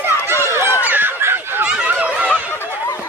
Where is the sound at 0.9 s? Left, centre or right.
Right.